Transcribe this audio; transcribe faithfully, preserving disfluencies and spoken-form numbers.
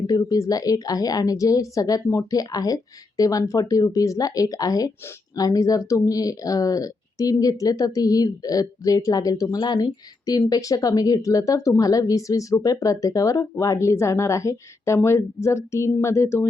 रुपीजला एक आहे आणि जे सगळ्यात मोठे आहेत ते वन फॉर्टी रुपीजला एक आहे. आणि जर तुम्ही तीन घेतले तर ती ही रेट लागेल तुम्हाला आणि तीनपेक्षा कमी घेतलं तर तुम्हाला वीस वीस रुपये प्रत्येकावर वाढली जाणार आहे. त्यामुळे जर तीनमध्ये तुम्ही.